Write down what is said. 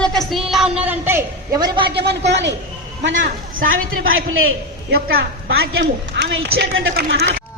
స్త్రీలా ఉన్నదంటే ఎవరి భాగ్యం అనుకోవాలి? మన సావిత్రిబాయి ఫులే యొక్క భాగ్యము. ఆమె ఇచ్చినటువంటి ఒక మహా.